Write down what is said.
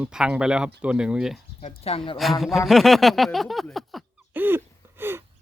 พังไปแล้วครับตัวหนึ่งเมื่อกี้ ครับช่างวางลงเลยปุ๊บเลย